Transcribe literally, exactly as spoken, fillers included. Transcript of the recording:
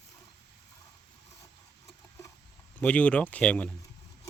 บ่อยู่ดอกแข็งมัน